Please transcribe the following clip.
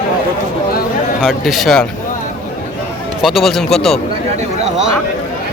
হাড্ডি সার কত বলছেন? কত?